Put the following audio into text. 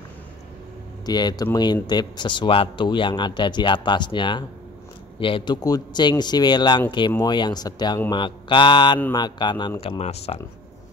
Dia itu mengintip sesuatu yang ada di atasnya, yaitu kucing si Welang Gemo yang sedang makan makanan kemasan.